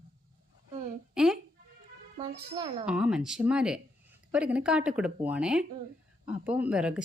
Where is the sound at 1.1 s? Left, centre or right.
Centre.